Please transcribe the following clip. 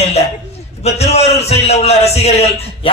இல்லை. இப்ப திருவாரூர் சைடுல உள்ள ரசிகர்கள்.